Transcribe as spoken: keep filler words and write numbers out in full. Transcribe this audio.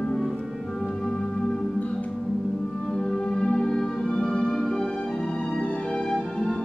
(no speech)